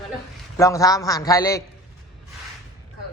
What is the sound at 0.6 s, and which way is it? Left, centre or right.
Speech, centre.